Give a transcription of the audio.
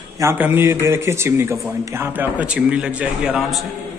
यहाँ पे हमने ये दे रखी है चिमनी का पॉइंट, यहाँ पे आपका चिमनी लग जाएगी आराम से।